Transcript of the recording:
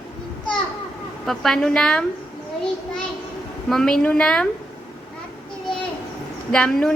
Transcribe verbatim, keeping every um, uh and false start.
પપ્પાનું નામ? મમ્મીનું નામ? ગામનું?